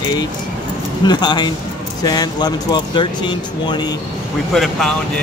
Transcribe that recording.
8, 9, 10, 11, 12, 13, 20. We put a pound in.